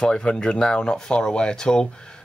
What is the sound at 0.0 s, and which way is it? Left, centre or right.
Speech, left.